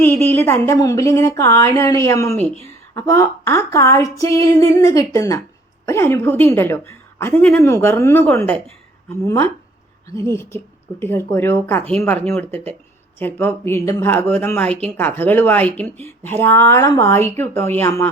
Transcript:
രീതിയിൽ തന്റെ മുമ്പിലിങ്ങനെ കാണുകയാണ് ഈ അമ്മമ്മ. അപ്പോൾ ആ കാഴ്ചയിൽ നിന്ന് കിട്ടുന്ന ഒരനുഭൂതി ഉണ്ടല്ലോ, അതിങ്ങനെ നുകർന്നുകൊണ്ട് അമ്മുമ്മ അങ്ങനെ ഇരിക്കും. കുട്ടികൾക്ക് ഓരോ കഥയും പറഞ്ഞു കൊടുത്തിട്ട് ചിലപ്പോൾ വീണ്ടും ഭാഗവതം വായിക്കും, കഥകൾ വായിക്കും, ധാരാളം വായിക്കും കേട്ടോ ഈ അമ്മ.